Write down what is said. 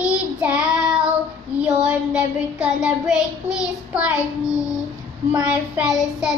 Down. You're never gonna break me, spark me. My friend said.